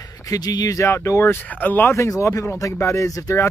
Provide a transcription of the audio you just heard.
Could you use outdoors? A lot of things a lot of people don't think about is if they're out